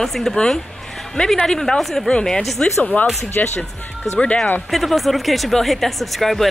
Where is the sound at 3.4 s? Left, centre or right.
Left.